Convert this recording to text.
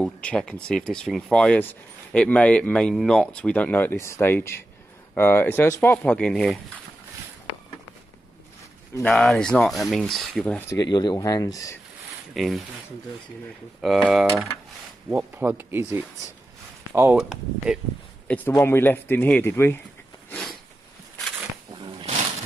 We'll check and see if this thing fires. It may, it may not. We don't know at this stage. Is there a spark plug in here? No, there's not. That means you're going to have to get your little hands in. What plug is it? Oh, it's the one we left in here, did we?